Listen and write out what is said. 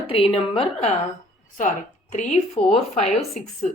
3 number, sorry, 3, 4, 5, 6.